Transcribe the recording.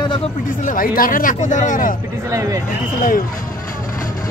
दाखव पीटीसी भाई, दाखव दाखव जरा. PTC live. PTC live.